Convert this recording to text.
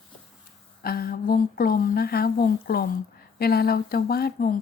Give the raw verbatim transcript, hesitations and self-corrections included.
วงกลมนะคะ วงกลม เวลาเราจะวาดวง